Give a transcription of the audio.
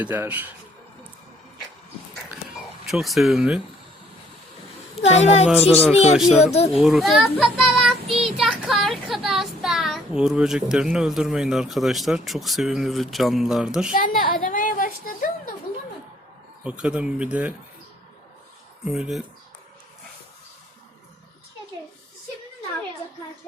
Eder. Çok sevimli Galiba canlılardır çişini arkadaşlar. yapıyordu. Uğur, Rampadan atlayacak arkadaşlar. Uğur böceklerini öldürmeyin arkadaşlar. Çok sevimli bir canlılardır. Ben de aramaya başladım da bulamadım. Bakalım bir de öyle. Şimdi ne yapacak arkadaşlar?